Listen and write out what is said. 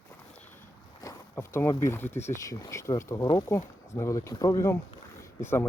Автомобіль 2004 року з невеликим пробігом. І саме